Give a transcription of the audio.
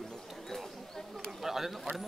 あれの。